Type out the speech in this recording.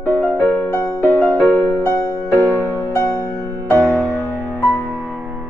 (no speech)